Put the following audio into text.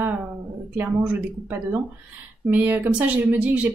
Clairement, je découpe pas dedans. Mais comme ça, je me dis que j'ai